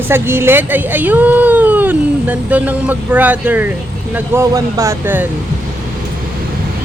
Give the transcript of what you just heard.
Sa gilid, ay ayun! Nandun ang mag-brother. Nagwa one battle.